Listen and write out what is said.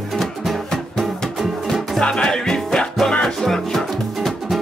Ça va lui faire comme un choc.